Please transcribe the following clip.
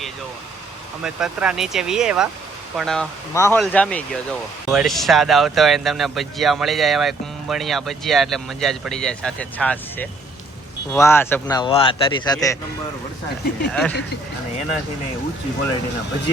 જો અમે પતરા નીચે વી આવ્યા, પણ માહોલ જામી ગયો. જોવો, વરસાદ આવતો હોય ને તમને ભજીયા મળી જાય એવા કુંભણિયા ભજીયા, એટલે મજા જ પડી જાય. સાથે છાશ છે. વાહ સપના વાહ, તારી સાથે. એક નંબર વરસાદ છે અને એનાથી ને ઊંચી ક્વોલિટીના ભજીયા.